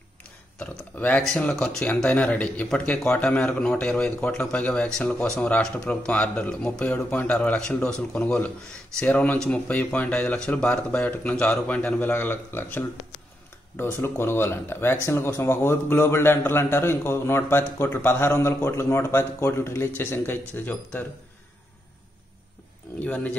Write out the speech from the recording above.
తర్వాత వ్యాక్సిన్ల ఖర్చు ఎంతైనా రెడీ. ఇప్పటికే కోటా మేరకు 125 కోట్లకు పైగా వ్యాక్సిన్ల కోసం రాష్ట్ర ప్రభుత్వం ఆర్డర్లు. 37.60 లక్షల డోసులు కొనుగోలు. సీరం నుంచి 30.5 లక్షలు, భారత్ బయోటెక్ నుంచి 6.80 లక్షల డోసులు కొనుగోలు అంట. వ్యాక్సిన్ల కోసం ఒకవైపు గ్లోబల్ టెండర్లు అంటారు, ఇంకో 125 కోట్లు, 1600 కోట్లకు 125 కోట్లు రిలీజ్ చేసి ఇంకా ఇచ్చి చెప్తారు. ఇవన్నీ.